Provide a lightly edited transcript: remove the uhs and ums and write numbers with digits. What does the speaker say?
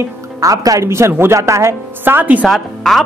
आपका एडमिशन हो जाता है। साथ ही साथ आप।